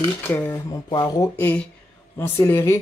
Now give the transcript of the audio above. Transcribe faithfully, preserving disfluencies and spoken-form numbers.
Mon poireau et mon céleri.